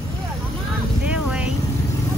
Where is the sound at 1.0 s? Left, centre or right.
Centre.